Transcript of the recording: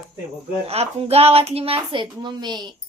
आपण गावातली माणसं आहेत मम्मी.